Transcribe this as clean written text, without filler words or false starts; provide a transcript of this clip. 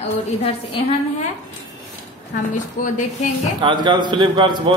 और इधर से एहन है, हम इसको देखेंगे। आजकल फ्लिपकार्ट बहुत।